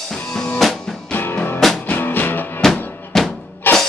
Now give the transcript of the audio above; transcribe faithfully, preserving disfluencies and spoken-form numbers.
(no speech)